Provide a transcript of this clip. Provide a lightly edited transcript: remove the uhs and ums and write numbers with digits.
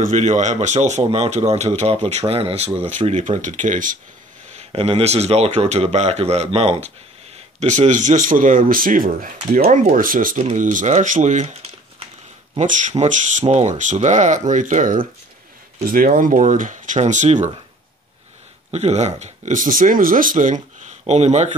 Video, I have my cell phone mounted onto the top of the Taranis with a 3D printed case. And then this is Velcro to the back of that mount. This is just for the receiver. The onboard system is actually much, much smaller. So that right there is the onboard transceiver. Look at that. It's the same as this thing, only